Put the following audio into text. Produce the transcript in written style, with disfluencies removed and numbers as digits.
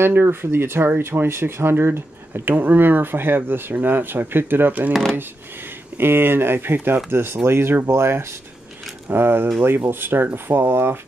Ender for the Atari 2600. I don't remember if I have this or not, so I picked it up anyways. And I picked up this Laser Blast. The label's starting to fall off,